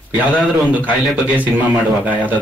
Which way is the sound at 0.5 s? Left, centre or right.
Right.